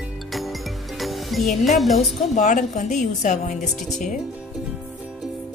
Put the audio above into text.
இது எல்லா ப்ளவுஸ்க்கும் பார்டருக்கு வந்து யூஸ் ஆகும் இந்த ஸ்டிச்சு.